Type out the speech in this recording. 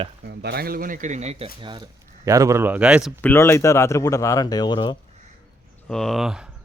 ಬರಂಗಿಲ್ಲ ఇక్కడ నైట్ ಯಾರು. ಯಾರು బరల్వా గాయస్? పిల్లోళ్ళు అయితే రాత్రిపూట రారంట ఎవరు.